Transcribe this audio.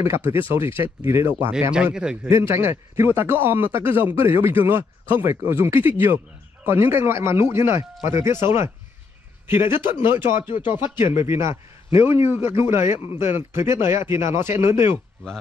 Gặp thời tiết xấu thì sẽ tỷ lệ đậu quả kém hơn, nên tránh này. Thì ta cứ om, ta cứ rồng, cứ để cho bình thường thôi, không phải dùng kích thích nhiều. Còn những cái loại mà nụ như này mà thời tiết xấu này thì lại rất thuận lợi cho phát triển, bởi vì là nếu như các nụ này ấy, thời tiết này ấy, thì là nó sẽ lớn đều.